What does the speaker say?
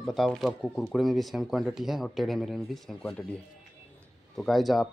बताओ तो आपको कुरकुरे में भी सेम क्वांटिटी है और टेढ़े मेढ़े में भी सेम क्वांटिटी है। तो गाइज आप।